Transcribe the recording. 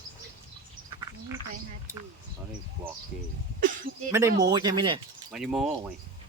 บ่มีไผหาตี เขาเลยบอกเจ ไม่ได้โม้ใช่ไหมเนี่ย ไม่ได้โม้ไง